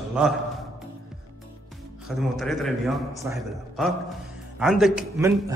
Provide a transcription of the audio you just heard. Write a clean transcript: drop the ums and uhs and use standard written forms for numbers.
الله خدموا très très bien صاحب العقار. عندك من.